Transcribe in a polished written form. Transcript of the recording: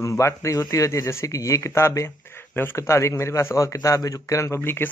बांट रही होती रहती है। जैसे कि ये किताब है, मैं उस किताब, एक मेरे पास और किताब है जो किरण पब्लिकेशन।